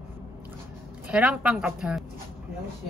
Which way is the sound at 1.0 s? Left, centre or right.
Centre.